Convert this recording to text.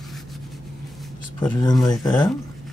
Just put it in like that.